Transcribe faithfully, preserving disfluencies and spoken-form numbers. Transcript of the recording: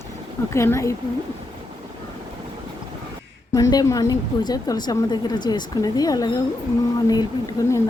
ఓకేనా? ఇప్పుడు Monday morning పూజ తులసమ్మ దగ్గర చేసుకునేది. అలాగే నీళ్ళు పెట్టుకుని. నేను.